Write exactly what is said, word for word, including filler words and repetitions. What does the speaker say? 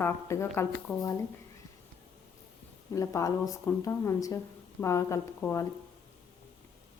సాఫ్ట్గా కలుపుకోవాలి. ఇలా పాలు పోసుకుంటూ మంచిగా బాగా కలుపుకోవాలి.